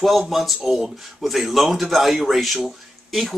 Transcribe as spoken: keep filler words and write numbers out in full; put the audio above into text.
twelve months old with a loan-to-value ratio equal.